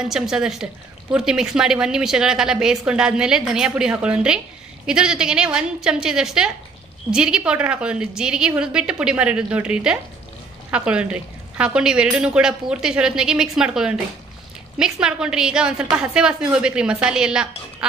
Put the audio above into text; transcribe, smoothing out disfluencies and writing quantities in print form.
1 ಚಮಚದಷ್ಟು ಪೂರ್ತಿ ಮಿಕ್ಸ್ ಮಾಡಿ 1 ನಿಮಿಷಗಳ ಕಾಲ ಬೇಯಿಸ್ಕೊಂಡಾದ್ಮೇಲೆ ಧನಿಯಾ ಪುಡಿ ಹಾಕೊಳ್ಳೋಣ್ರಿ. ಇದ್ರ ಜೊತೆಗೇನೆ 1 ಚಮಚದಷ್ಟು ಜೀರಿಗೆ ಪೌಡ್ರ್ ಹಾಕೊಳ್ಳೋಣ್ರಿ. ಜೀರಿಗೆ ಹುರಿದ್ಬಿಟ್ಟು ಪುಡಿ ಮಾಡಿರೋದು ನೋಡ್ರಿ, ಇದು ಹಾಕೊಳ್ಳೋಣ್ರಿ. ಹಾಕೊಂಡು ಇವೆರಡೂ ಕೂಡ ಪೂರ್ತಿ ಚಲೋತ್ನಾಗಿ ಮಿಕ್ಸ್ ಮಾಡ್ಕೊಳ್ಳೋಣ್ರಿ. ಮಿಕ್ಸ್ ಮಾಡ್ಕೊಂಡ್ರಿ ಈಗ ಒಂದು ಸ್ವಲ್ಪ ಹಸೆ ವಾಸನೆ ಹೋಗ್ಬೇಕ್ರಿ ಮಸಾಲೆ ಎಲ್ಲ.